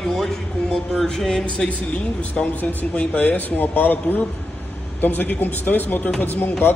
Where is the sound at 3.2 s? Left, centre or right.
Left.